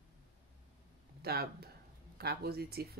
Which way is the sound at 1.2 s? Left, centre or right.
Right.